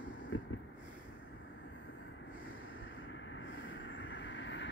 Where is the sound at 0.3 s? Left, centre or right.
Left.